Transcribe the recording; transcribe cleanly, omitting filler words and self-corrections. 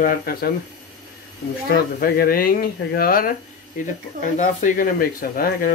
Vamos mostrar devagarinho agora. And after you're gonna mix it, huh? You're gonna